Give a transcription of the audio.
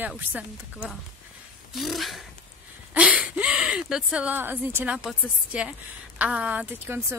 Já už jsem taková docela zničená po cestě a teď se